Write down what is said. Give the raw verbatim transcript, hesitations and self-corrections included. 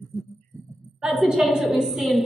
That's a change that we've seen.